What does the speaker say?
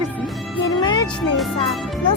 23 Nisan.